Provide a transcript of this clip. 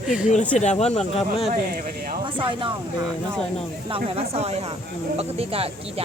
อยู่รัชดาพรบังคับมากเลย มาซอยน้อง เออมาซอยน้อง น้องให้มาซอยค่ะ ปกติก็กรีดยาง